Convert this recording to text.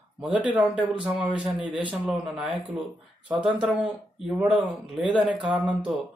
మొదటి round table సమావేశాన్ని ఈ దేశంలో ఉన్న నాయకులు స్వతంత్రము ఇవ్వడం లేదనే కారణంతో.